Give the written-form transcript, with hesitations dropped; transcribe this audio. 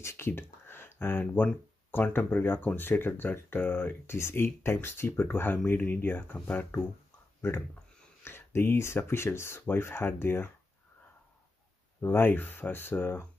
Kidd, and one contemporary account stated that it is 8 times cheaper to have made in India compared to Britain. The East officials' wife had their life as a